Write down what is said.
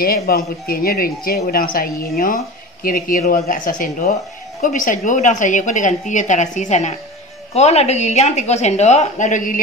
Bawang putiahnyo 2 incek, udang sayianyo kiro-kiro agak sasendok. Ko bisa juo udang sayia ko diganti jo tarasi sanak. Ko lado giliang 3 sendok, lado giliang.